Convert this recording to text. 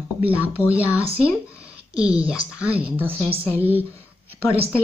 La apoya así y ya está. Y entonces él por este